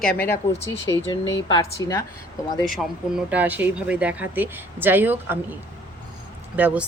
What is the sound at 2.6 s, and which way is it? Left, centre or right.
Speech, centre.